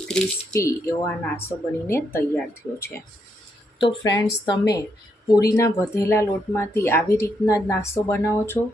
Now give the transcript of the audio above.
Crispy એવો આ નાસ્તો બનીને તૈયાર થયો છે. તો ફ્રેન્ડ્સ, તમે પૂરીના વધેલા લોટમાંથી આવી રીતના જ નાસ્તો બનાવો છો?